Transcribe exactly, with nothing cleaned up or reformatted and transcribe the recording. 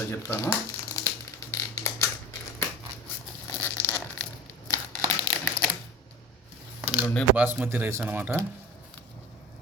చెప్తాను. ఇదిగోండి, బాస్మతి రైస్ అనమాట.